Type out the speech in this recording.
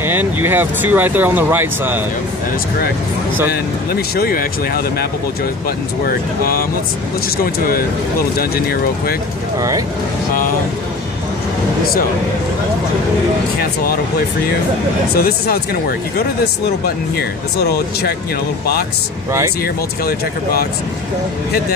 And you have two right there on the right side. Yep, that is correct. So, and let me show you actually how the mappable buttons work. Let's just go into a little dungeon here real quick. All right. So, cancel autoplay for you. So this is how it's going to work. You go to this little button here, this little check, you know, little box. Right. You see here, multicolored checker box. Hit that.